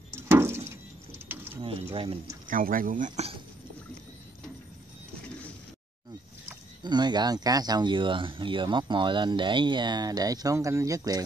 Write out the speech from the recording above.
Mình quay mình câu đây luôn á. Mới gỡ con cá xong vừa móc mồi lên để xuống cái dứt liền.